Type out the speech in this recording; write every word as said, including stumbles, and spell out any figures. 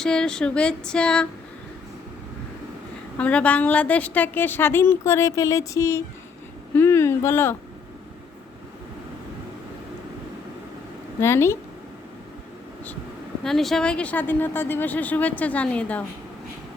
শুভেচ্ছা। আমরা বাংলাদেশটাকে স্বাধীন করে ফেলেছি। হুম, বলো রানী। রানী, সবাইকে স্বাধীনতা দিবসের শুভেচ্ছা জানিয়ে দাও।